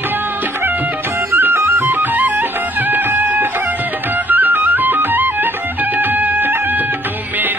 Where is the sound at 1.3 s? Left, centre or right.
Right.